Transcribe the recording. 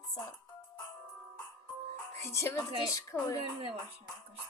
Co? Idziemy do tej szkoły. Ogarnęła się jakoś.